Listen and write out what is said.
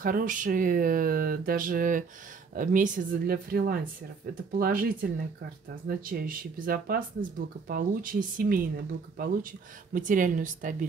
Хороший даже месяц для фрилансеров. Это положительная карта, означающая безопасность, благополучие, семейное благополучие, материальную стабильность.